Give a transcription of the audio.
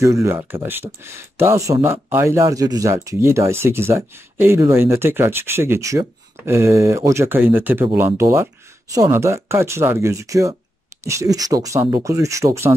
görülüyor arkadaşlar. Daha sonra aylarca düzeltiyor. 7 ay, 8 ay. Eylül ayında tekrar çıkışa geçiyor. Ocak ayında tepe bulan dolar. Sonra da kaçlar gözüküyor? İşte 3.99, 3.98.